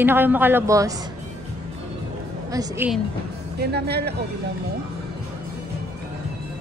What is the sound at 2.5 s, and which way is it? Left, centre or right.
Speech, centre.